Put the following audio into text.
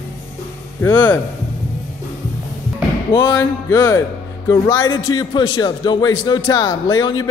Good. 1, good. Go right into your push-ups. Don't waste no time. Lay on your